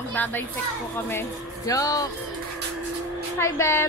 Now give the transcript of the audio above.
Magdadissect po kami. Joke! Hi, Ben!